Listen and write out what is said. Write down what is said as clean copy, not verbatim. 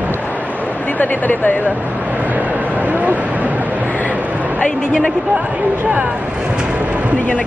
Dito, dito, dito, dito. Ay, hindi niyo nakita. Ayun siya. Hindi niyo.